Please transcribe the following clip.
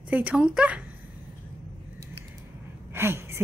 Say Tonka. Hey, say.